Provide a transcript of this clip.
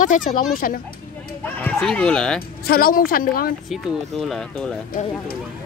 Có thể slow motion không? Xí vô lệ. Slow motion được không anh? Xí tu lệ, tu lệ. Dạ.